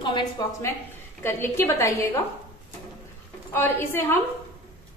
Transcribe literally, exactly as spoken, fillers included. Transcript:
Comments box में लिख के बताइएगा। और इसे हम।